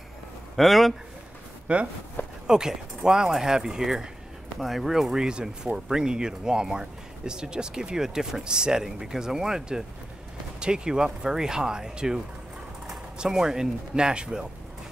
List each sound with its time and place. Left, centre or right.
0.6 s speech: centre
1.7 s speech: right
2.4 s speech: centre